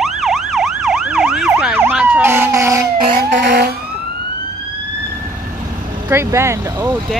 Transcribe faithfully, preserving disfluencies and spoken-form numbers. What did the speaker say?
Look at these guys, Montrose. Great Bend. Oh, dang.